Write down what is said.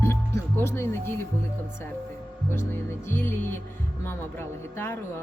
Кожної неділі були концерти. Кожної неділі мама брала гітару.